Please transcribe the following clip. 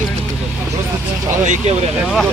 Але яке время?